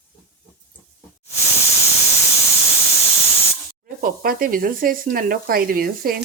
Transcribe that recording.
పప్పు అయితే విజిల్స్ వేసిందండి. ఒక 5 విజిల్స్.